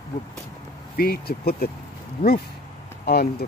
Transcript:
Would be to put the roof on the